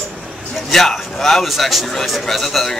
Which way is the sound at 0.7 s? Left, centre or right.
Centre.